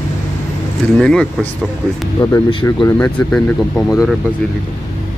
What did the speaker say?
Il menù è questo qui. Vabbè, mi scelgo le mezze penne con pomodoro e basilico.